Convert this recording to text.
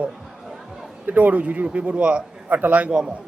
TikTok တို့ YouTube တို့ Facebook တို့ကတလိုင်းသွားမှာ။